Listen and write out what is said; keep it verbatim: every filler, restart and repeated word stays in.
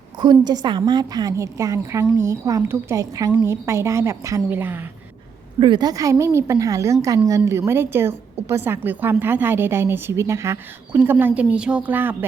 คุณจะสามารถผ่านเหตุการณ์ครั้งนี้ความทุกข์ใจครั้งนี้ไปได้แบบทันเวลา หรือถ้าใครไม่มีปัญหาเรื่องการเงิน หรือไม่ได้เจออุปสรรคหรือความท้าทายใด ๆ ในชีวิตนะคะ คุณกำลังจะมีโชคลาภแบบ